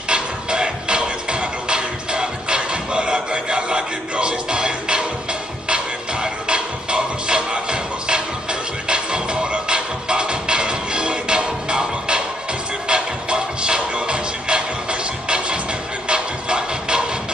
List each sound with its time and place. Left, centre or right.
0.1 s music: right